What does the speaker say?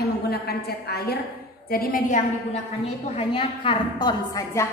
Menggunakan cat air, jadi media yang digunakannya itu hanya karton saja.